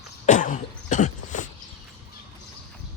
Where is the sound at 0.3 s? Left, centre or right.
Left.